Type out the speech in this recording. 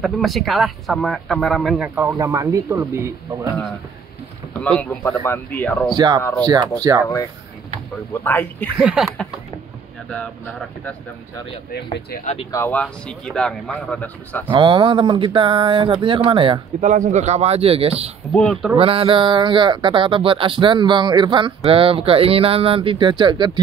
Tapi masih kalah sama kameramen yang kalau nggak mandi itu lebih bau lagi sih. Emang belum pada mandi ya, aroma, siap, siap, siap. Kelek, bau tai. Ini ada bendahara kita sedang mencari ATM BCA di Kawah Sikidang. Emang rada susah. Ngomong-ngomong teman kita yang satunya kemana ya? Kita langsung ke kawah aja ya guys. Bul terus. Gimana, ada nggak kata-kata buat Asdan, Bang Irfan? Ada keinginan nanti diajak ke